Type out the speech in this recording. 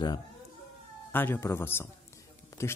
A de aprovação.